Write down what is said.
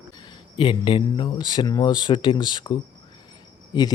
ఎన్నెన్నో సినిమా షూటింగ్స్కు ఇది.